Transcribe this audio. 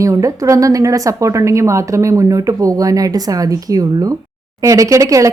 തുടർന്ന് നിങ്ങളുടെ സപ്പോർട്ടുണ്ടെങ്കിൽ മാത്രമേ മുന്നോട്ട് പോകാനായിട്ട് സാധിക്കുകയുള്ളൂ. ഇടയ്ക്കിടയ്ക്ക്.